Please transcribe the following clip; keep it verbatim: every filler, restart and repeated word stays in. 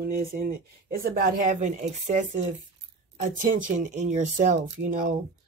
And it's about having excessive attention in yourself, you know.